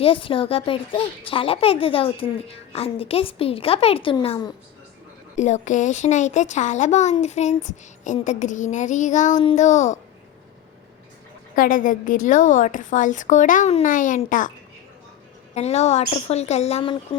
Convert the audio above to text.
Video స్లోగా పెడితే చాలా పెద్దదవుతుంది, అందుకే స్పీడ్గా పెడుతున్నాము. లొకేషన్ అయితే చాలా బాగుంది ఫ్రెండ్స్, ఎంత గ్రీనరీగా ఉందో. ఇక్కడ దగ్గరలో వాటర్ ఫాల్స్ కూడా ఉన్నాయంట. వాటర్ ఫాల్కి వెళ్దాం అనుకున్న.